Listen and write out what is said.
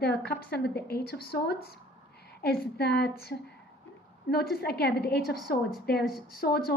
The Cups and with the Eight of Swords is that, notice again with the Eight of Swords, there's swords.